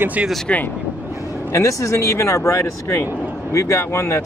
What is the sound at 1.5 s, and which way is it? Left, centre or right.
Speech, left.